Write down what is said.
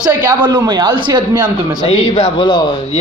से क्या बोलूं मैं, आलसी आदमी हम तुम्हें सभी। नहीं बोलो।